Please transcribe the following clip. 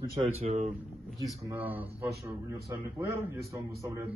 Включаете диск на ваш универсальный плеер, если он выставляет.